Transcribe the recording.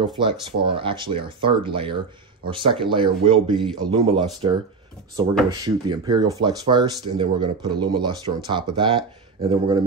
Flex for actually our third layer. Our second layer will be Alumaluster. So we're gonna shoot the Imperial Flex first, and then we're gonna put Alumaluster on top of that. And then we're gonna